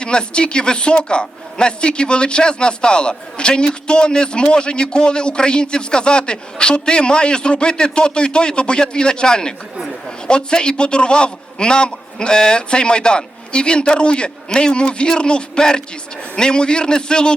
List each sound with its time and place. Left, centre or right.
0.0 s a man's voice: left